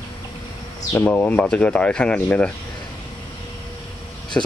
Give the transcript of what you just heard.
那么我们把这个打开看看里面的是。